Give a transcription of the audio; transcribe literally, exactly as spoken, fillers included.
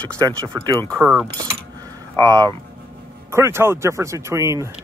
Extension for doing curbs. Um, couldn't tell the difference between.